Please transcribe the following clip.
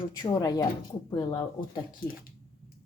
Вчора я купила отакі.